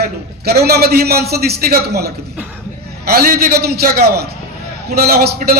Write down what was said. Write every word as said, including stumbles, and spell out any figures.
करोनामध्ये ही माणसं दिसते का तुम्हाला कधी? आली होती का तुमच्या गावात? कुणाला हॉस्पिटल?